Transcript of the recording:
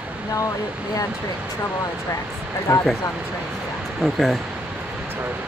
No, they had trouble on the tracks. Our daughter's on the train, yeah. Okay.